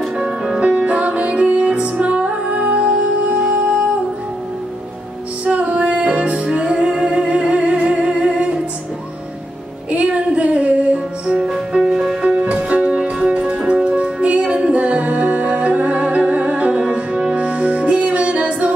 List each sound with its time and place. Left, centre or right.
0.2 s music: centre
0.6 s music: right
5.4 s music: right
9.8 s female singing: right
11.3 s music: centre; by 18.7 s right